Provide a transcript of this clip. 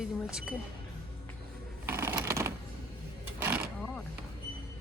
Відьмочки. О.